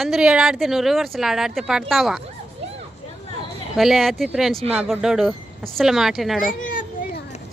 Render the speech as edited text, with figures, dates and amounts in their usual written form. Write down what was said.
అందరూ ఏడాడితే నువ్వు రివర్స్లో ఆడాడితే పడతావా? భలే అతి ఫ్రెండ్స్ మా బుడ్డోడు అస్సలు మాటినాడు.